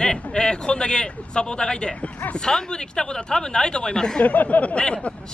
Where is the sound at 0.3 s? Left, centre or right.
Left.